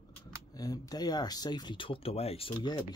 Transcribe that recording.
They are safely tucked away. So yeah, we